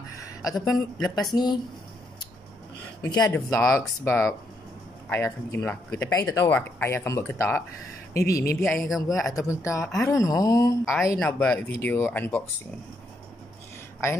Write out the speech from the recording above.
Ataupun lepas ni mungkin ada vlog sebab I akan pergi Melaka. Tapi I tak tahu I akan buat ke tak. Maybe I akan buat ataupun tak. I don't know. I nak buat video unboxing. I